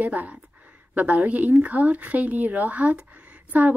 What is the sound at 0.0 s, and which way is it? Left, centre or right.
A woman's voice, right.